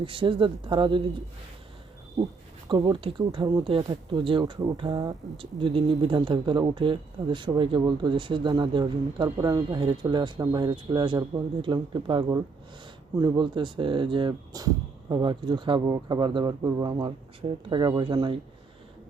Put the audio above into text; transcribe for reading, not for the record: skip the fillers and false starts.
সেজদা তারা যদি কবর থেকে উঠার মতো এ থাকতো, যে উঠা যদি বিধান থাকতো, তাহলে উঠে তাদের সবাইকে বলতো যে সেজদা না দেওয়ার জন্য। তারপরে আমি বাইরে চলে আসলাম। বাইরে চলে আসার পর দেখলাম একটি পাগল, উনি বলতেছে যে বাবা কিছু খাবো, খাবার দাবার করবো, আমার কাছে টাকা পয়সা নাই।